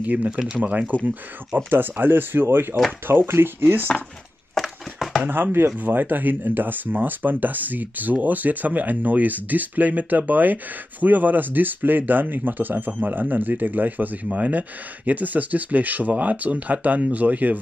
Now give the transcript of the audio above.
Geben. Dann könnt ihr schon mal reingucken, ob das alles für euch auch tauglich ist. Dann haben wir weiterhin das Maßband. Das sieht so aus. Jetzt haben wir ein neues Display mit dabei. Früher war das Display dann, ich mache das einfach mal an, dann seht ihr gleich, was ich meine. Jetzt ist das Display schwarz und hat dann solche